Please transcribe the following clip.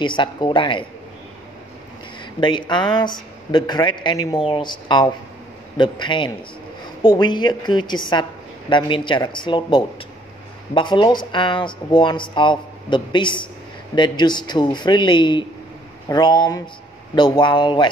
ជាសត្វគោដែរ។ They are the great animals of the plains. ពួកវាគឺជាសត្វដែលមានចរិតស្លូតបូត។ Buffaloes are one of the beasts that used to freely roam the Wild West.